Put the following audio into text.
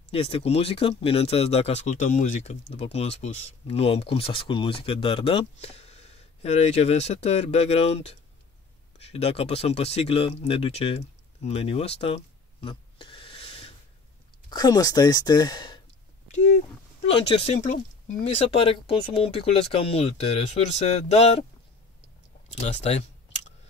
Este cu muzică, bineînțeles, dacă ascultăm muzică, după cum am spus, nu am cum să ascult muzică, dar da. Iar aici avem setări, background și dacă apăsăm pe siglă, ne duce în meniul ăsta. Da. Cam asta este. E launcher simplu. Mi se pare că consumă un piculeț cam multe resurse, dar asta e.